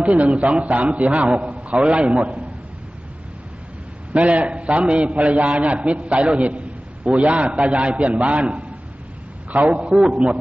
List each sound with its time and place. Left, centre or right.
0.0 s a man's voice: right
4.1 s a man's voice: right